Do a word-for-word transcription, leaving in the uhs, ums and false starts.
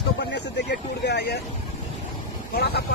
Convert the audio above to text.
तो बनने से देखिए टूट गया ये थोड़ा सा।